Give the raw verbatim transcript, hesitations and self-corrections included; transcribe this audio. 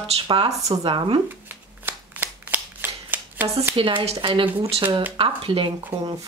Spaß zusammen. Das ist vielleicht eine gute Ablenkung.